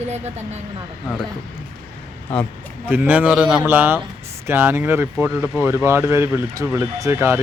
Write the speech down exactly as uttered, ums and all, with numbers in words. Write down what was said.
ഇതിലേക്ക് തന്നെ അങ്ങ് നടക്കും. നടക്കും. ആ, പിന്നെന്ന് പറയുന്നത് നമ്മൾ ആ സ്കാനിങ്ങിൻ്റെ റിപ്പോർട്ട് എടുത്തപ്പോൾ ഒരുപാട് പേര് വിളിച്ചു, വിളിച്ച് കാര്യം.